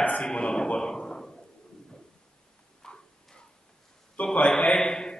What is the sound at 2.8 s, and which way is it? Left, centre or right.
Tick-tock, centre.